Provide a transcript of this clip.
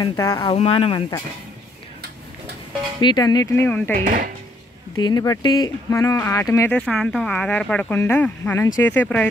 ఎంత, అవమానం ఎంత, వీటన్నిటినీ ఉంటాయి. దీన్ని బట్టి మనం ఆట మీదే శాంతం ఆధారపడకుండా మనం చేసే ప్రయత్నం.